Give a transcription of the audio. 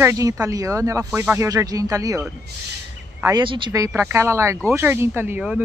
Jardim italiano, ela foi varrer o jardim italiano. Aí a gente veio pra cá, ela largou o jardim italiano.